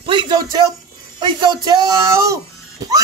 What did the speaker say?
Please don't tell! Please don't tell!